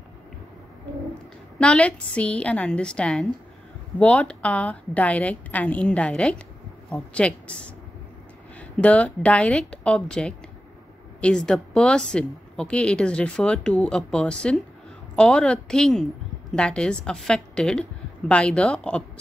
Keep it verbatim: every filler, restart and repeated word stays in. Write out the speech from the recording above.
Now let's see and understand what are direct and indirect objects. The direct object is the person, okay, it is referred to a person or a thing that is affected by the